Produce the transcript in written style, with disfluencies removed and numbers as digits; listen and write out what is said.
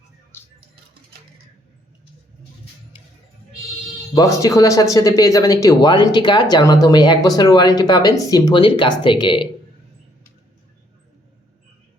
বক্সটি খোলার সাথে সাথে পেয়ে যাবেন একটি ওয়ারেন্টি কার্ড, যার মাধ্যমে 1 বছরের ওয়ারেন্টি পাবেন সিম্ফনির কাছ থেকে।